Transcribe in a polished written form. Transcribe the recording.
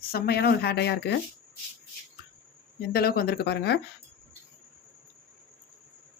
செம்மையான ஒரு ஹேர் டையாக இருக்குது. எந்த அளவுக்கு வந்திருக்கு பாருங்கள்.